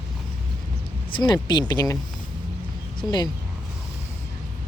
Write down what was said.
ซุมนั้นปีนไปหยังนั้น ซุมใด